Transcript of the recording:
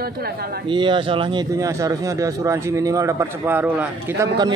Iya, salahnya itunya seharusnya ada asuransi minimal dapat separuh lah. Kita bukan.